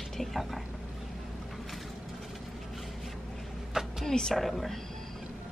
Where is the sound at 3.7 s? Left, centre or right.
Centre.